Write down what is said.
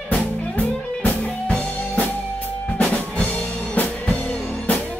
(no speech)